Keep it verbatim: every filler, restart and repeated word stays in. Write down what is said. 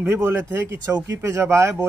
भी बोले थे कि चौकी पे जब आए बोले।